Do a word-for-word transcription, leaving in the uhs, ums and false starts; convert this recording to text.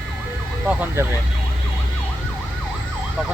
কখন যাবে? কখন?